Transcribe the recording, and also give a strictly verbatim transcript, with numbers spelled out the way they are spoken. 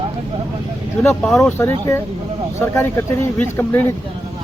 જૂના power house તરીકે સરકારી કચેરી વીજ કંપનીની.